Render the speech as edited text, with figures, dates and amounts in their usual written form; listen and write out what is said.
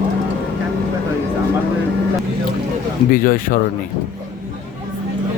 বিজয় সরণি।